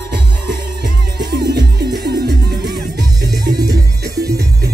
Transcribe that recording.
(no speech)